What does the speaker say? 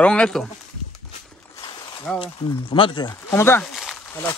Esto. Comate, ¿cómo está?